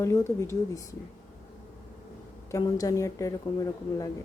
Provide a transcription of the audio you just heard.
হলেও তো ভিডিও দিছি, কেমন জানি একটা এরকম এরকম লাগে।